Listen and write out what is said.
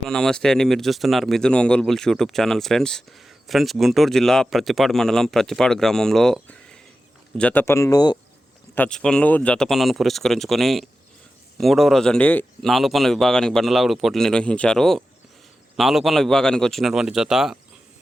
నమస్తే అండి. మీరు చూస్తున్నారు Mithun Ongole bulls YouTube channel. Friends, Guntur జిల్లా ప్రత్తిపాడు మండలం ప్రత్తిపాడు గ్రామంలో జత పనులు, టచ్ పనులు, జత పనులను పురస్కరించుకొని మూడవ రోజు అండి నాలుగు పనుల విభాగానికి బండలాగుడు పోటీలు నిర్వహించారు. నాలుగు పనుల విభాగానికి వచ్చినటువంటి జత.